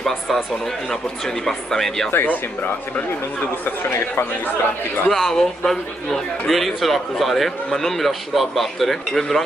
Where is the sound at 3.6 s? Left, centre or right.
Left.